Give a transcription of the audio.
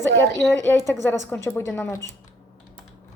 Ja i tak zaraz kończę, bo idę na mecz.